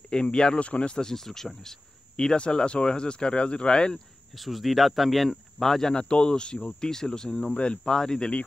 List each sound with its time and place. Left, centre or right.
0.1 s speech: left
0.9 s speech: centre
2.3 s speech: left
4.4 s speech: centre
5.9 s speech: left